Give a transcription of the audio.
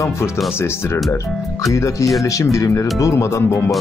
Fırtınası estirirler. Kıyıdaki yerleşim birimleri durmadan bombardıman.